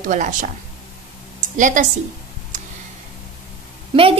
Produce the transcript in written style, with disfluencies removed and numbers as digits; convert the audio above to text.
Wala siya. Let us see.